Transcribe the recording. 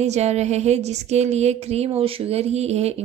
जा रहे हैं, जिसके लिए क्रीम और शुगर ही है।